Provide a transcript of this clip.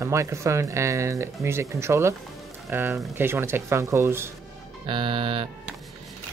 A microphone and music controller, in case you want to take phone calls.